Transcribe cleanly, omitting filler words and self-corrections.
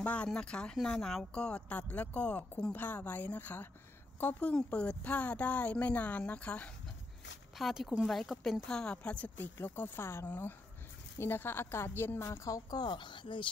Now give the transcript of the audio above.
บ้านนะคะ หน้าหนาวก็ตัดแล้วก็คลุมผ้าไว้นะคะ ก็เพิ่งเปิดผ้าได้ไม่นานนะคะ ผ้าที่คลุมไว้ก็เป็นผ้าพลาสติกแล้วก็ฟางเนาะ นี่นะคะ อากาศเย็นมาเขาก็เลย